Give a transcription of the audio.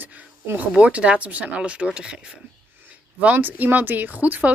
Om geboortedatums en alles door te geven. Want iemand die goed